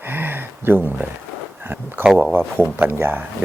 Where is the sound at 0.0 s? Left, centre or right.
Right.